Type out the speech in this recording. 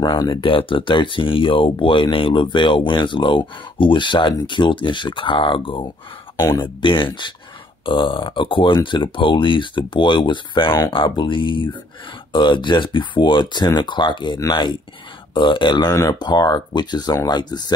Around the death of 13-year-old boy named Lavelle Winslow, who was shot and killed in Chicago on a bench. According to the police, the boy was found, I believe, just before 10 o'clock at night at Lerner Park, which is on like the